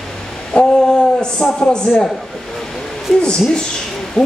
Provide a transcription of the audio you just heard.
Safra zero. Existe.